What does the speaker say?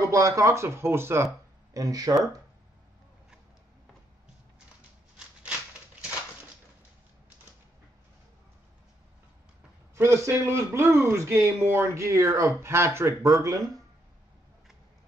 Blackhawks of Hossa and Sharp. For the St. Louis Blues, game-worn gear of Patrik Berglund.